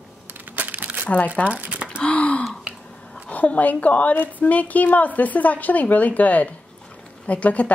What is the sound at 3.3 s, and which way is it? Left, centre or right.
A woman's voice, left.